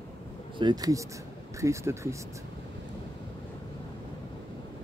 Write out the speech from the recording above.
C'est triste, triste, triste.